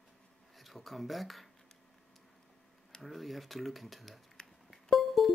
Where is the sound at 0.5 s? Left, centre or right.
Centre.